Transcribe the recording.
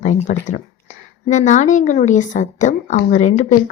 பயன்படுத்தணும். இந்த நாணயங்களுடைய சத்தம் அவங்க ரெண்டு பேருக்கும்.